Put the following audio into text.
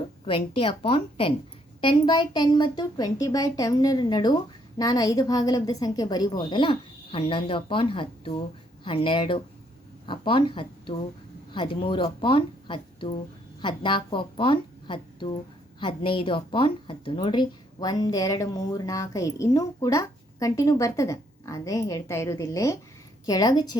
20 upon 10. 10 by 10 ಮತ್ತು 20 by 10 ನಡು ನಾನು ಐದು ಭಾಗಲಬ್ಧ ಸಂಖ್ಯೆ ಬರಿಬಹುದಲ್ಲ. 11 upon 10, 12 upon 10, 13 upon 10, 14 upon 10, 15 upon 10. ನೋಡಿರಿ, ಒಂದು, ಎರಡು, ಮೂರು, ನಾಲ್ಕು, ಐದು, ಇನ್ನೂ ಕೂಡ ಕಂಟಿನ್ಯೂ ಬರ್ತದೆ. ಆದರೆ ಹೇಳ್ತಾ ಇರೋದಿಲ್ಲೇ ಕೆಳಗೆ.